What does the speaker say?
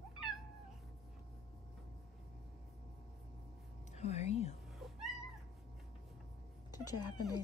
How are you? Did you have a nice